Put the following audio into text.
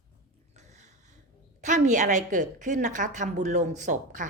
ถ้ามีอะไรเกิดขึ้นนะคะทำบุญลงศพค่ะ